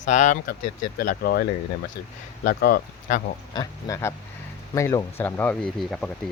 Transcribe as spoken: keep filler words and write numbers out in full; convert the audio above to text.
สามกับ เจ็ด เจ็ด เป็นหลักร้อยเลยในมาชิกแล้วก็ เก้า หกอ่ะนะครับ ไม่ลงสลับรอบ วี พี กับปกติ